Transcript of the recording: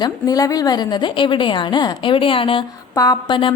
നിലവിൽ വരുന്നത് എവിടെയാണ്? എവിടെയാണ്? പാപ്പനം.